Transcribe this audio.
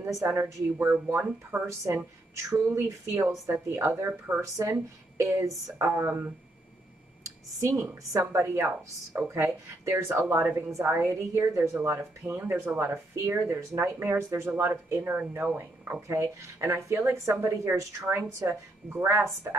This energy where one person truly feels that the other person is seeing somebody else, okay? There's a lot of anxiety here. There's a lot of pain. There's a lot of fear. There's nightmares. There's a lot of inner knowing, okay? And I feel like somebody here is trying to grasp